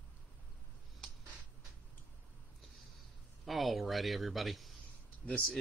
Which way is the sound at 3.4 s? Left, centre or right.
Centre.